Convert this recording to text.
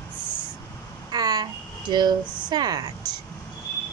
F, A, D, fat.